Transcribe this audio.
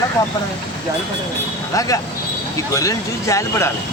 అలాగా ఈ గొర్రెలను చూసి జాలిపడాలి.